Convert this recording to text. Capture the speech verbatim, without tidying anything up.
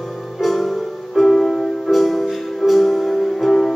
(no speech)